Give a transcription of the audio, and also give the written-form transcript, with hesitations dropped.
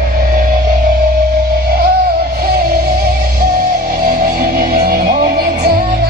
Oh, pretty baby, don't hold me down.